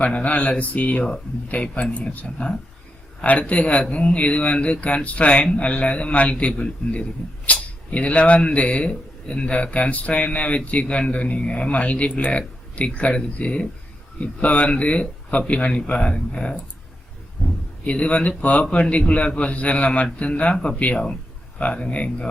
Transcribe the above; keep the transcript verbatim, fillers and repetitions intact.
பண்ணலாம் அல்லது CO type பண்ணீங்கன்னு சொன்னால் அடுத்து கேட்கும். இது வந்து கன்ஸ்ட்ரைன் அல்லது மல்டிபிள் இருக்கு. இதில் வந்து இந்த கன்ஸ்ட்ரைனை வச்சுக்கொண்டு நீங்கள் மல்டிபிளை டிக் எடுத்துட்டு இப்போ வந்து காப்பி பண்ணி பாருங்க. இது வந்து பர்பண்டிகுலர் பொசிஷனில் மட்டும்தான் காப்பி ஆகும். பாருங்க, இங்கே.